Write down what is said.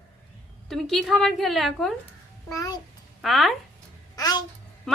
তুমি কি খাবার খেলে এখন? আর?